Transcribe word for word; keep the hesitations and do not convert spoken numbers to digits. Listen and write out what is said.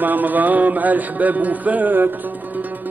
ما مضى مع الحباب وفات.